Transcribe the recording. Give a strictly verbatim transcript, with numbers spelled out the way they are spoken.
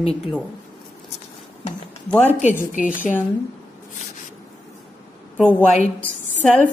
Law. Work education provides self.